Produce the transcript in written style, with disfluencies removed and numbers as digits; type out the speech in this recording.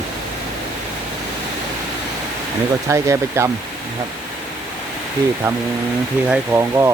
อันนี้ก็ใช้แกประจำนะครับ ที่ทำที่ขายของก็